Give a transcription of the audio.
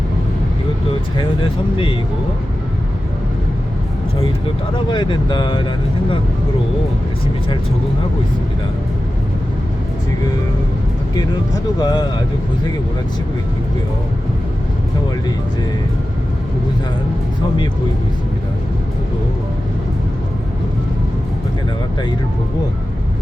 이것도 자연의 섭리이고 저희들도 따라가야 된다라는 생각으로 열심히 잘 적응하고 있습니다. 지금 밖에는 파도가 아주 거세게 몰아치고 있고요. 저 멀리 이제 고군산 섬이 보이고 있습니다. 저도 밖에 나갔다 일을 보고.